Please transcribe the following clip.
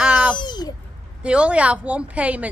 They only have one payment.